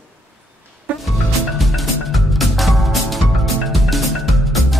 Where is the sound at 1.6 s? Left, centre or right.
Centre.